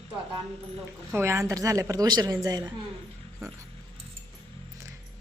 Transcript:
तो आता आम्ही पण लवकर. होय, अंधार झालाय, परत उशीर होईन जायला.